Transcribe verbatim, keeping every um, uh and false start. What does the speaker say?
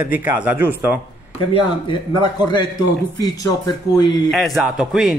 Di casa, giusto? Che mi ha, eh, me l'ha corretto d'ufficio, per cui. Esatto, quindi.